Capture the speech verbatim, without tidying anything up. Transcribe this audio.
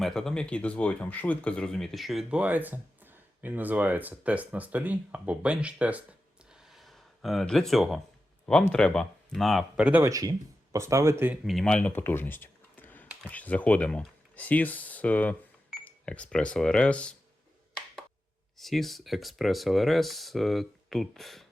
Методом, який дозволить вам швидко зрозуміти, що відбувається. Він називається тест на столі або bench-тест. Е, Для цього вам треба на передавачі поставити мінімальну потужність. Значить, заходимо S Y S, е, Express L R S, S Y S, Express L R S. Е, Тут.